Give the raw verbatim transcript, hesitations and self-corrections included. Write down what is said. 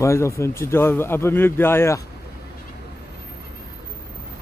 Ouais, ils ont fait une petite rêve un peu mieux que derrière.